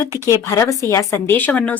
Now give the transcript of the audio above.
ಅಭಿವೃದ್ಧಿಗೆ ಭರವಸೆಯ ಸಂದೇಶವನ್ನು.